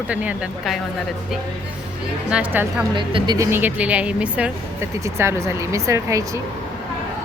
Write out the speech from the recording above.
कुठं नाही आता काय होणार आहे ते. नाश्त्याला थांबलोय, तर दिदीनी घेतलेली आहे मिसळ, तर तिची चालू झाली मिसळ खायची.